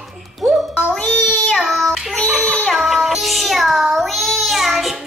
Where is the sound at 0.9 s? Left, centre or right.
Left.